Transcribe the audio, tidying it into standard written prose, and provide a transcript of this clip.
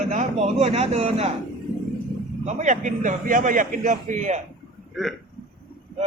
นะบอกด้วยนะเดินอ่ะ เราไม่อยากกินเรือเบียร์ไปอยากกินเรือฟรีอ่ะ